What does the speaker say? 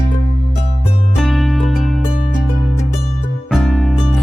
(no speech)